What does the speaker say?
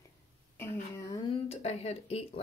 And I had 8